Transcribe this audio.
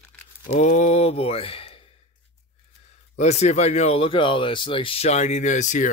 Oh boy. Let's see if I know. Look at all this like shininess here.